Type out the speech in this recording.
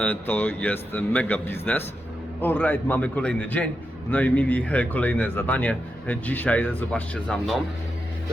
To jest mega biznes. Alright, mamy kolejny dzień. No i mili, kolejne zadanie. Dzisiaj zobaczcie za mną.